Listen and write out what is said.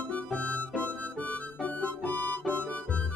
(no speech)